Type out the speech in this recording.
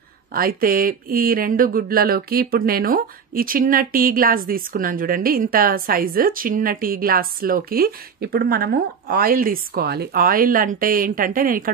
అయితే ఈ రెండు గుడ్లలోకి ఇప్పుడు నేను ఈ చిన్న టీ గ్లాస్ తీసుకున్నాను చూడండి, ఇంత సైజు చిన్న టీ గ్లాస్లోకి ఇప్పుడు మనము ఆయిల్ తీసుకోవాలి. ఆయిల్ అంటే ఏంటంటే నేను ఇక్కడ